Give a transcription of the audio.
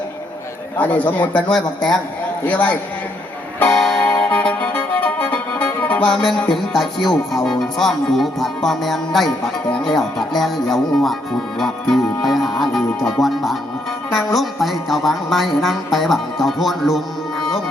อันนี้สมมุติเป็นหน่วยบักแตงถือไว้ ว่าแม่นเป็นตะคิวเขาซ่อมดูผัดปอแมนได้บักแตงแล้วผัดแล่นเหลียวหวกพุ่นหวกพี่ไปหาลีเจ้าบอนบังนั่งลงไปเจ้าบังไม่นั่งไปบังเจ้าพ้นลุมนั่งลง